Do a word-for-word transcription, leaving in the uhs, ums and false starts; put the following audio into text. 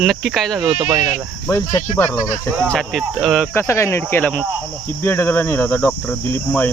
नक्की काय झालं होतं बैलाला? बैल छाती भरला होता, छाती. छातीत. अं, कसा काय नीट केला मग? ती बेडगला नेला होता डॉक्टर दिलीप माळी.